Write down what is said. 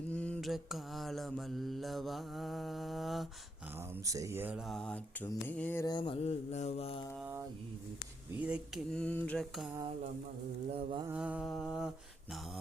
காலமல்லவா, நாம் செயலாற்றும் நேரமல்லவா, இது விதைக்கின்ற காலமல்லவா. நாம்.